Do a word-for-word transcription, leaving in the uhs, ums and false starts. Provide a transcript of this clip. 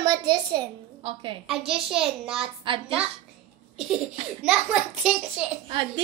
Magician. Okay. Addition, not Addition. Not, not magician.